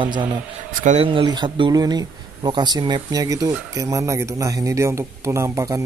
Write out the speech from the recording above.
Sana. Sekalian ngelihat dulu ini lokasi mapnya gitu kayak mana gitu. Nah, ini dia untuk penampakan.